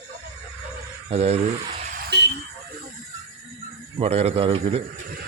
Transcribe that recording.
അതായത് വടകര താലൂക്കിൽ.